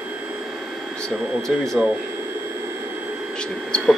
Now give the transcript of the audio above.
So what I'll do is I'll actually let's put